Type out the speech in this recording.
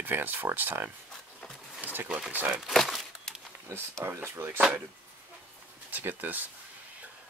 Advanced for its time. Let's take a look inside. I was just really excited to get this.